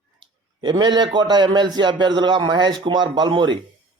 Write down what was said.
MLA కోట MLC అభ్యర్థులుగా మహేష్ కుమార్ బల్మూరి.